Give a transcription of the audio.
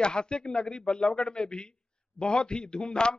ऐतिहासिक नगरी बल्लभगढ़ में भी बहुत ही धूमधाम।